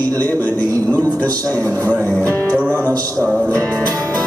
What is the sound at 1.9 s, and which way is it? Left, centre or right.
Speech, left.